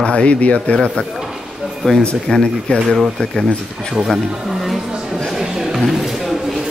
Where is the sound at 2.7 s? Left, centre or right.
Left.